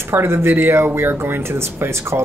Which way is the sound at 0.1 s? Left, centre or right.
Right.